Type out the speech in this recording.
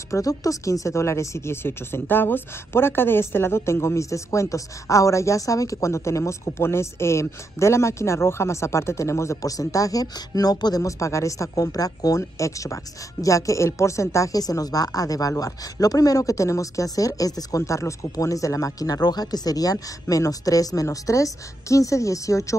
Productos, $15.18. Por acá de este lado tengo mis descuentos. Ahora ya saben que cuando tenemos cupones de la máquina roja, más aparte tenemos de porcentaje, no podemos pagar esta compra con Extra Bucks, ya que el porcentaje se nos va a devaluar. Lo primero que tenemos que hacer es descontar los cupones de la máquina roja, que serían menos 3, menos 3, 15, 18.